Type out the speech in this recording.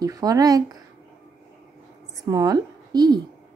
E for egg, small e.